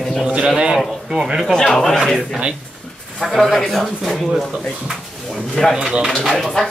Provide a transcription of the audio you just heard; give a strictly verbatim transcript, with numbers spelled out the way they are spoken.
こちらで。今日はメルカバ危ないです。はい。桜だけじゃん。どうぞ。